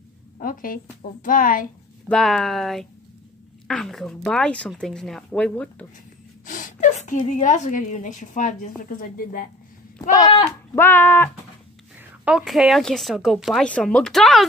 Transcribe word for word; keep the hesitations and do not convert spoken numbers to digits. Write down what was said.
Okay, well, bye. Bye. I'm gonna go buy some things now. Wait, what the? Just kidding. I also gave you an extra five just because I did that. Bye. Oh, bye. Okay, I guess I'll go buy some McDonald's.